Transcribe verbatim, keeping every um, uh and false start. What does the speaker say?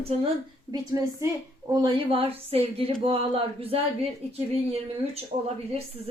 Sıkıntının bitmesi olayı var sevgili boğalar. Güzel bir iki bin yirmi üç olabilir sizin.